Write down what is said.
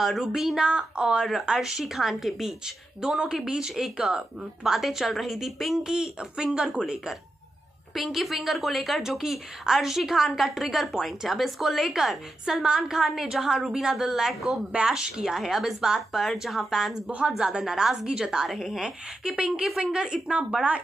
रुबीना और अर्शी खान के बीच, दोनों के बीच एक बातें चल रही थी पिंकी फिंगर को लेकर, पिंकी फिंगर को लेकर, जो कि अर्शी खान का ट्रिगर पॉइंट है। अब इसको लेकर सलमान खान ने जहां रुबीना दिलैक को बैश किया है, अब इस बात पर जहां फैंस बहुत ज्यादा नाराजगी जता रहे हैं कि पिंकी फिंगर इतना बड़ा